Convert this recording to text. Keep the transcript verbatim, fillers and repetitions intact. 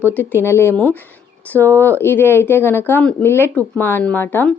తినలేము. సో ఇది అయితే కనుక మిల్లెట్ ఉప్మా అన్నమాట.